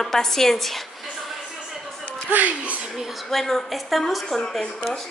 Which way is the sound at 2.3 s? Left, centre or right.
Right.